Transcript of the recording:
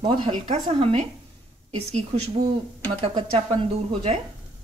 बहुत हल्का सा हमें इसकी खुशबू, मतलब कच्चापन दूर हो जाए।